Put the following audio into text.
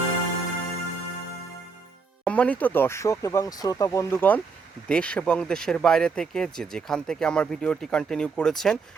সম্মানিত দর্শক এবং শ্রোতা বন্ধুগণ, দেশ এবং দেশের বাইরে থেকে যে যেখান থেকে আমার ভিডিওটি কন্টিনিউ করেছেন,